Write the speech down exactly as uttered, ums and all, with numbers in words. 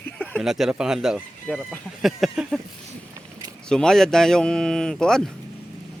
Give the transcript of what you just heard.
May natira pang handa oh. Tira pa. Sumayad na yung kuan.